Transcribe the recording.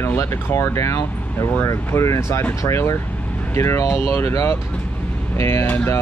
Gonna let the car down and we're gonna put it inside the trailer, get it all loaded up, and